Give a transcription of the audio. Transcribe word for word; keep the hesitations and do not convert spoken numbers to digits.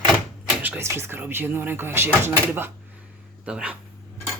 Ciężko jest wszystko robić jedną ręką, jak się jeszcze nagrywa. Dobra.